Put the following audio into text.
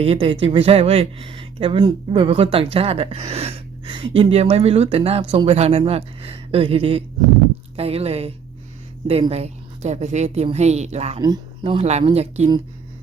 แต่จริงไม่ใช่เว้ยแกเป็นเหมือนเป็นคนต่างชาติอะ อินเดียไหมไม่รู้แต่หน้าทรงไปทางนั้นมาก เออทีนี้ ไกก็เลย เดินไปแกไปซื้อไอติมให้หลานเนาะหลานมันอยากกิน